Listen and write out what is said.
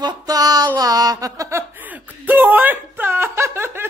Хватало! Кто это?